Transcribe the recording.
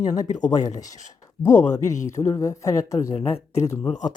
Yanına bir oba yerleşir. Bu obada bir yiğit ölür ve feryatlar üzerine Deli Dumrul at.